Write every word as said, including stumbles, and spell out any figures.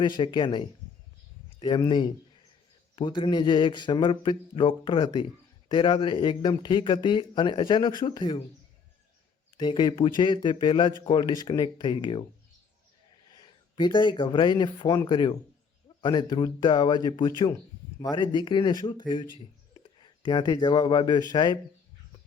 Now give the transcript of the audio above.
શક્યા નહીં. તેમની પુત્રીની જે એક સમર્પિત ડૉક્ટર હતી, તે રાત્રે એકદમ ઠીક હતી અને અચાનક શું થયું? તે કંઈ પૂછે તે પહેલાં જ કોલ ડિસ્કનેક્ટ થઈ ગયો. પિતાએ ગભરાઈને ફોન કર્યો અને ધ્રુજતા અવાજે પૂછ્યું, મારી દીકરીને શું થયું છે? ત્યાંથી જવાબ આવ્યો, સાહેબ.